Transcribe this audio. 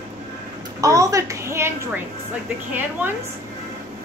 All the canned drinks, like the canned ones.